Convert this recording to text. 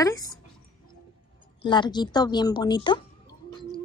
Larguito, bien bonito.